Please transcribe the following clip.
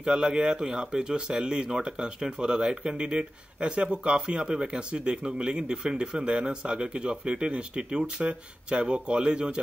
निकाला गया है, तो यहाँ पे जो salary is not a constraint for the right candidate। ऐसे आपको काफी यहाँ पे वैकेंसी देखने को मिलेगी डिफरेंट डिफरेंट दयानंद सागर के जो अफिलिएटेड इंस्टीट्यूट्स है, चाहे वो कॉलेज हो चाहे।